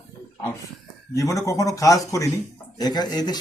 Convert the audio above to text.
আর জীবনে কখনো কাজ করিনি। এই দেশে।